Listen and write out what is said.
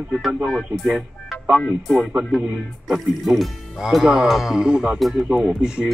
10分钟的时间，帮你做一份录音的笔录。这个笔录呢，就是说我必须。